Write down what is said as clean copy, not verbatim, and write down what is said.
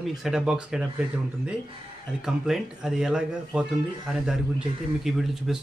మీకు సెటప్ బాక్స్కి అడాప్టర్ అయితే ఉంటుంది. అది కంప్లైంట్, అది ఎలాగ పోతుంది అనే దాని గురించి అయితే మీకు ఈ వీడియో చూపిస్తాను.